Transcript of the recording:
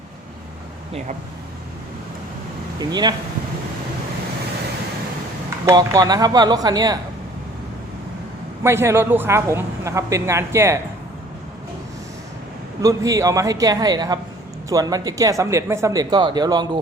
นี่ครับ อย่างนี้นะ บอกก่อนนะครับว่ารถคันนี้ ไม่ใช่รถลูกค้าผมนะครับ เป็นงานแก้ รุ่นพี่เอามาให้แก้ให้นะครับ ส่วนมันจะแก้สำเร็จไม่สำเร็จก็เดี๋ยวลองดู